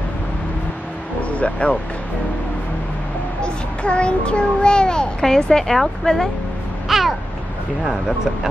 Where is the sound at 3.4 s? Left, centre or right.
Left; by 6.3 s centre.